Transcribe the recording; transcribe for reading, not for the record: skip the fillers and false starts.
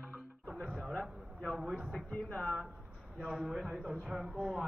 動嘅時候咧，又會食煙啊，又會喺度唱歌啊。